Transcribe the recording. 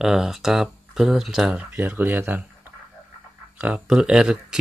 Kabel sebentar biar kelihatan. Kabel RG.